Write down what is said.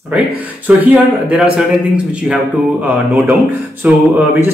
Right? So here there are certain things which you have to note down. So we just